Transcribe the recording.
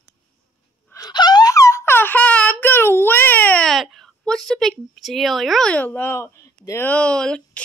Ha ha ha! I'm gonna win! What's the big deal? You're really alone. No, look.